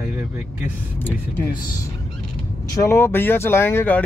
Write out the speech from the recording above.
Highway पे 21, 20, 21। चलो भैया चलाएंगे गाड़ी।